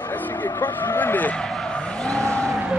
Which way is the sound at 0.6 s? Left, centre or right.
Left.